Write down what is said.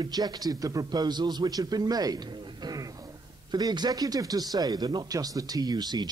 Rejected the proposals which had been made. For the executive to say that not just the TUCJ